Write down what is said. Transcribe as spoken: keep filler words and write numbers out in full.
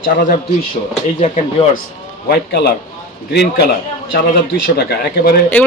চার হাজার দুইশো। এই যে দেখেন viewers, white colour, green colour, চার হাজার দুইশো টাকা একেবারে। এগুলো।